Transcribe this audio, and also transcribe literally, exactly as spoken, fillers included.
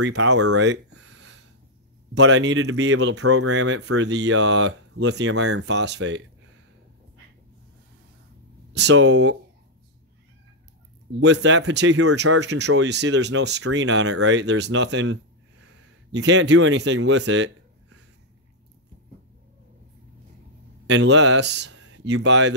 Free power, right? But I needed to be able to program it for the uh, lithium iron phosphate. So with that particular charge control, you see there's no screen on it, right? There's nothing. You can't do anything with it unless you buy